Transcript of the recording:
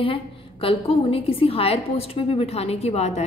हैं। कल को उन्हें किसी हायर पोस्ट पे भी बिठाने की बात आए।